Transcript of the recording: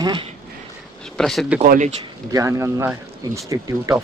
प्रसिद्ध college Gyan Ganga institute of.